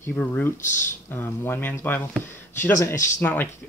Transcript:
Hebrew Roots, One Man's Bible. She doesn't, it's just not like